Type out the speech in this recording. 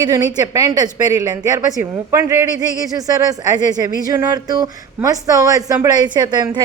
કીધું નીચે પેન્ટ જ પહેરી લે. ત્યાર પછી હું પણ રેડી થઈ ગઈ છું સરસ. આજે છે બીજું નોરતું. મસ્ત અવાજ સંભળાય છે તો એમ થાય.